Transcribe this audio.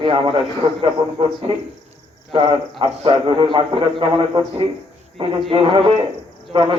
আমরা শোক জ্ঞাপন করছি, তার আত্মার রুহের মাগফিরাত কামনা করছি। তিনি যেভাবে জন